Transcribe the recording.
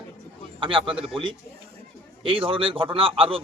আমি আপনাদের বলি, এই ধরনের ঘটনা আরো।